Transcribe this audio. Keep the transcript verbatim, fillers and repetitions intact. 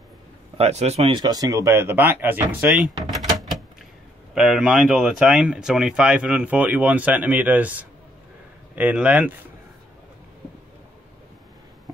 Right, so this one has got a single bed at the back, as you can see. Bear in mind all the time, it's only five hundred forty-one centimeters in length.